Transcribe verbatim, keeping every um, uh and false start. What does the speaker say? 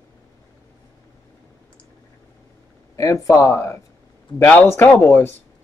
And five. Dallas Cowboys.